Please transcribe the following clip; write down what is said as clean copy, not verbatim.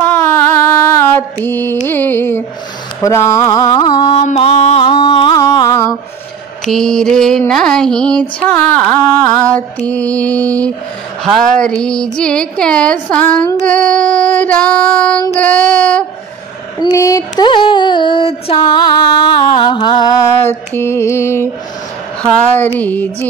पाती रामा थिर नहीं छाती। हरि जी के संग रंग नित चाहती, हरि जी।